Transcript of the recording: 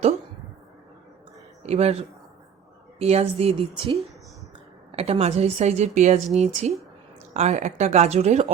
তো এবার পেঁয়াজ দিয়ে দিচ্ছি। একটা মাঝারি সাইজের পেঁয়াজ নিয়েছি আর একটা গাজরের।